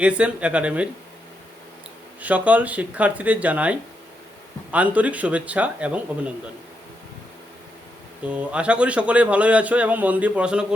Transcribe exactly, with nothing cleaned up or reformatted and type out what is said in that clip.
S M একাডেমির সকল শিক্ষার্থীদের জানাই আন্তরিক শুভেচ্ছা এবং অভিনন্দন। তো আশা করি সকলেই ভালোই আছো এবং মন দিয়ে পড়াশোনা।